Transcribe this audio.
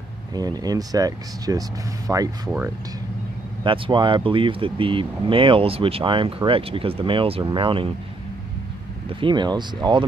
And insects just fight for it. That's why I believe that the males, which I am correct because the males are mounting the females, all the